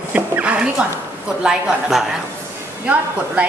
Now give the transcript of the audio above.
เอาอันนี้ก่อนกดไลค์ก่อนแล้วกันนะ ได้ครับ ยอดกดไล